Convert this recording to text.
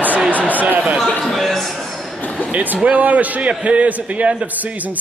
Season 7. It's Willow as she appears at the end of Season